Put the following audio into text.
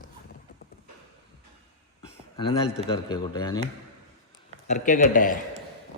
അങ്ങനെ നിലത്തേക്ക് ഇറക്കിയോട്ടെ, ഞാൻ ഇറക്കിയേക്കട്ടെ.